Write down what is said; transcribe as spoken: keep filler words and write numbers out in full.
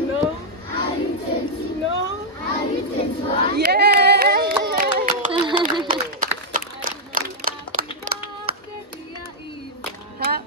No. Are you twenty? No. Are you twenty-one? Yeah.